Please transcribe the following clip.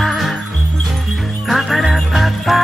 (no speech)